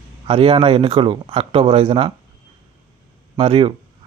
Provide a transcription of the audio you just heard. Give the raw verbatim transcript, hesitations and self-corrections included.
హర్యానా ఎన్నికలు అక్టోబర్ ఐదున మరియు.